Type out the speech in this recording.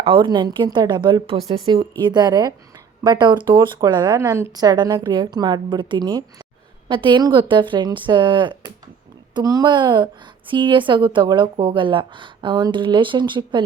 ಅವ್ರು ನನಗಿಂತ double possessive ಇದ್ದಾರೆ, ಬಟ್ ಅವ್ರು ತೋರಿಸ್ಕೊಳ್ಳಲ್ಲ. ನಾನು ಸಡನ್ನಾಗಿ ರಿಯಾಕ್ಟ್ ಮಾಡಿಬಿಡ್ತೀನಿ. ಮತ್ತೇನು ಗೊತ್ತಾ ಫ್ರೆಂಡ್ಸ್, ತುಂಬ ಸೀರಿಯಸ್ಸಾಗೂ ತೊಗೊಳಕ್ಕೆ ಹೋಗಲ್ಲ ಒಂದು ರಿಲೇಷನ್ಶಿಪ್ಪಲ್ಲಿ.